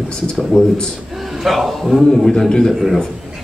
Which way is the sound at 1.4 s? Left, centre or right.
Centre.